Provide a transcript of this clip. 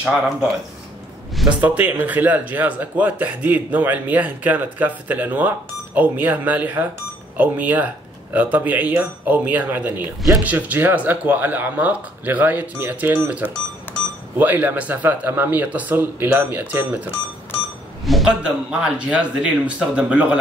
عن بعد. تستطيع من خلال جهاز أكوا تحديد نوع المياه إن كانت كافة الأنواع أو مياه مالحة أو مياه طبيعية أو مياه معدنية. يكشف جهاز أكوا الأعماق لغاية 200 متر وإلى مسافات أمامية تصل إلى 200 متر. مقدم مع الجهاز دليل المستخدم باللغة.